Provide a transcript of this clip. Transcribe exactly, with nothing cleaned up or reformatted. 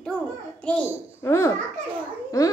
Two, three. ಹ್ಞೂ ಹ್ಞೂ.